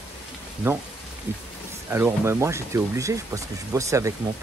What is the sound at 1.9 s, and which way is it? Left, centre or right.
Speech, centre.